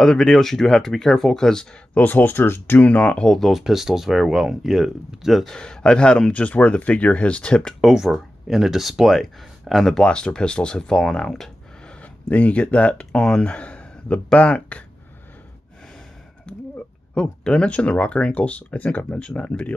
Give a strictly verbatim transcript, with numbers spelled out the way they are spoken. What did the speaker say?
Other videos, you do have to be careful because those holsters do not hold those pistols very well. You, the, I've had them just where the figure has tipped over in a display and the blaster pistols have fallen out. Then you get that on the back. Oh, did I mention the rocker ankles? I think I've mentioned that in videos.